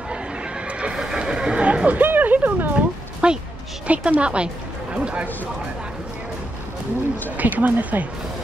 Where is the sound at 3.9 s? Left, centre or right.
Right.